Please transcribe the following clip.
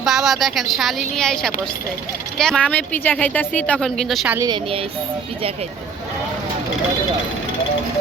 বাবা দেখেন শালি নিয়ে আইসা বসছে। মামে পিজা খাইতাছি, তখন কিন্তু শালিরে নিয়ে আইস পিজা খাইতে।